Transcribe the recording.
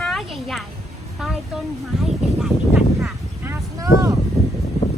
ใหญ่ๆ ใต้ต้นไม้ใหญ่ๆด้วยกันค่ะอาสโน